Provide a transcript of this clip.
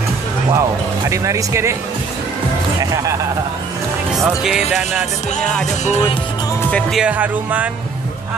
Wow, adik menari sikit, adik. Okey, dan tentunya ada booth Setia Haruman.